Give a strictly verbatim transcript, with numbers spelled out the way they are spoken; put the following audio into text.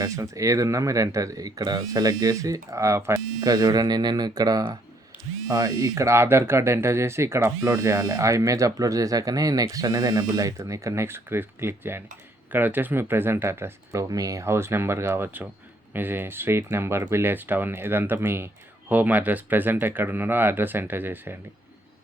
Licence ఏది ఉన్నా మీరు ఎంటర్ ఇక్కడ సెలెక్ట్ చేసి ఇక్కడ చూడండి, నేను ఇక్కడ ఇక్కడ ఆధార్ కార్డ్ ఎంటర్ చేసి ఇక్కడ అప్లోడ్ చేయాలి. ఆ ఇమేజ్ అప్లోడ్ చేశాకనే నెక్స్ట్ అనేది ఎనేబుల్ అవుతుంది. ఇక్కడ నెక్స్ట్ క్లిక్ చేయండి. ఇక్కడ వచ్చేసి మీ ప్రెజెంట్ అడ్రస్, మీ హౌస్ నెంబర్ కావచ్చు, మీ street number, village, town, ఇదంతా మీ home address, present ఎక్కడ ఉన్నారో ఆ అడ్రస్ ఎంటర్ చేసేయండి.